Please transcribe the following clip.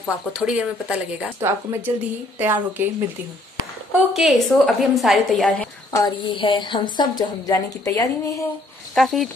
वो आपको थोड़ी देर में पता लगेगा। तो आपको मैं जल्दी ही तैयार होके मिलती हूँ। ओके, सो अभी हम सारे तैयार हैं और ये है हम सब जो हम जाने की तैयारी में हैं। काफ़ी।